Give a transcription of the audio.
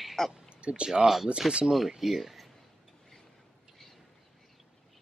Good job. Let's get some over here.